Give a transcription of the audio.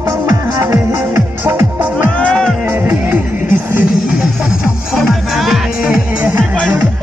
मारे पंप मारे रे।